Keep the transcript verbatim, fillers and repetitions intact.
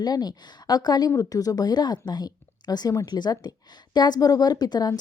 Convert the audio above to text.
अकाली मृत्यूचं भय राहत नाही असे म्हटले जाते. त्याचबरोबर पितरांचा.